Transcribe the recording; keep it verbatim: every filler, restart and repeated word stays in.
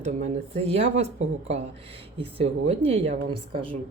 До мене, це я вас погукала. І сьогодні я вам скажу.